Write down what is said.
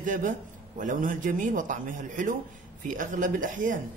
ولونها الجميل وطعمها الحلو في أغلب الأحيان.